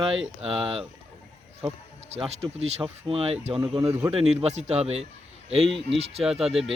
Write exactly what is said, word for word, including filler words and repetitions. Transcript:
সব রাষ্ট্রপতি সবসময় জনগণের ভোটে নির্বাচিত হবে, এই নিশ্চয়তা দেবে।